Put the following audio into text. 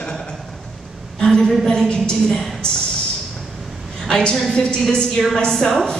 Not everybody can do that. I turned 50 this year myself.